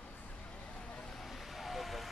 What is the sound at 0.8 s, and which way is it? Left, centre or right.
Vehicle, left.